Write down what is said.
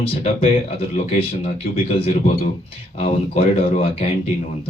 ಸೆಟಪ್ಪೇ, ಅದ್ರ ಲೊಕೇಶನ್, ಕ್ಯೂಬಿಕಲ್ಸ್ ಇರ್ಬೋದು, ಆ ಒಂದು ಕಾರಿಡಾರು, ಆ ಕ್ಯಾಂಟೀನು ಅಂತ.